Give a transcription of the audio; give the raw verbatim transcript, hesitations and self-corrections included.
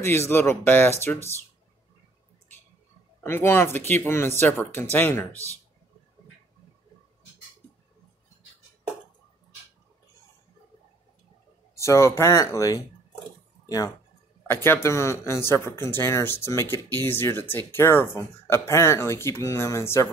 These little bastards. I'm going to have to keep them in separate containers. So apparently, you know, I kept them in separate containers to make it easier to take care of them. Apparently, keeping them in separate